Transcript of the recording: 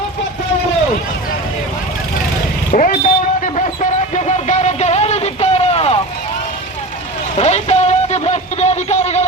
ರೈತ ವಿರೋಧಿ ಭ್ರಷ್ಟ ರಾಜ್ಯ ಸರ್ಕಾರಕ್ಕೆ ಹೇಳಿ ಧಿಕ್ಕಾರ. ರೈತ ವಿರೋಧಿ ಭ್ರಷ್ಟ ಅಧಿಕಾರಿಗಳ.